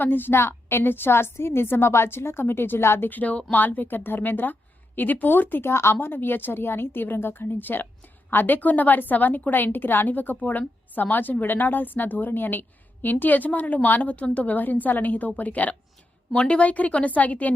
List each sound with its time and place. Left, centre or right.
0.0 s a woman's voice: left